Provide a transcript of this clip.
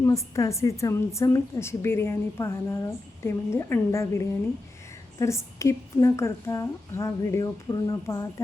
मस्त अशी चमचमीत अशी बिर्याणी पाहणार आहोत, ते म्हणजे अंडा बिर्याणी. तर स्किप न करता हा व्हिडिओ पूर्ण पहा.